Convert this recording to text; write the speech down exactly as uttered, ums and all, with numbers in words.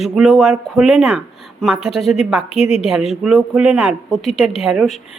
গুলোও আর খোলে না, মাথাটা যদি বাঁকিয়ে দিই ঢ্যাঁড়সগুলোও খোলে না, আর প্রতিটা ঢ্যাঁড়স।